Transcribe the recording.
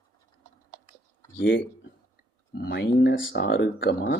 ஏ -6,